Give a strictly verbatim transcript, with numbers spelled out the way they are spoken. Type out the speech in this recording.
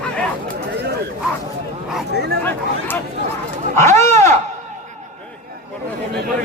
ఆ!